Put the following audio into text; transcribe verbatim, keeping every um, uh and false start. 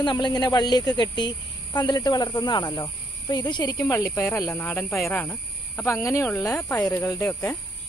നമ്മളിങ്ങനെ വള്ളിയൊക്കെ കെട്ടി പന്തലിട്ട് വളർത്തുന്നതാണല്ലോ. അപ്പൊ ഇത് ശരിക്കും വള്ളിപ്പയറല്ല, നാടൻ പയറാണ്. അപ്പൊ അങ്ങനെയുള്ള പയറുകളുടെയൊക്കെ